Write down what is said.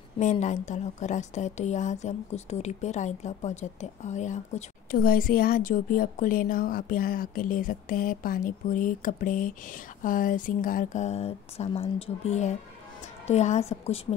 Main रानी तालाब का रास्ता है। तो यहाँ से हम कुछ दूरी पे रानी तालाब पहुँच जाते हैं। और यहाँ कुछ तो वैसे यहाँ जो भी आपको लेना हो आप यहाँ आके ले सकते हैं, पानी पूरी, कपड़े और श्रृंगार का सामान जो भी है, तो यहाँ सब कुछ मिल।